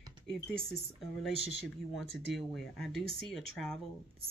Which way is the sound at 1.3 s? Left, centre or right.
Left.